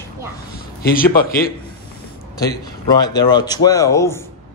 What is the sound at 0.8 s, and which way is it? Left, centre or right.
Speech, left.